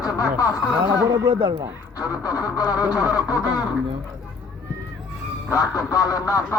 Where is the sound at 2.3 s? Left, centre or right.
Left.